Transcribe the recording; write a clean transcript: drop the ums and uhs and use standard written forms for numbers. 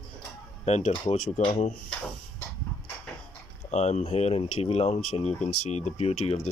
Enter हो चुका हूँ। I'm here in TV lounge and you can see the beauty of this.